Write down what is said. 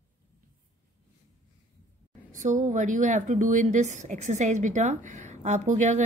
So what you have to do in this exercise बेटा, आपको क्या